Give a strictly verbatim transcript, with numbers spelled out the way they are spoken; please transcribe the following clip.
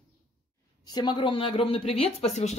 Всем огромный-огромный привет. Спасибо, что